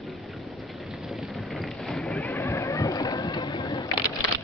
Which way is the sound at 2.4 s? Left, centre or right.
Left.